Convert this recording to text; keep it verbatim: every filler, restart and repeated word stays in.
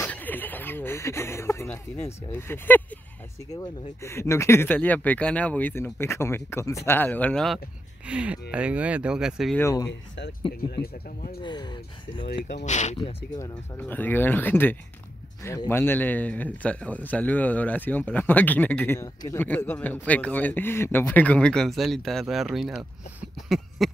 Está medio, ¿viste? Como con abstinencia, ¿viste? Así que bueno, ¿viste? No quiere salir a pescar nada porque dice no puede comer con sal, ¿no? Así que bueno, tengo que hacer video. En la que, en la que sacamos algo, se lo dedicamos a, ¿viste? Así que bueno, un saludo. Así que bueno, gente, mándale saludo de oración para la máquina que no, que no puede comer, no puede comer, no puede comer con sal y está re arruinado.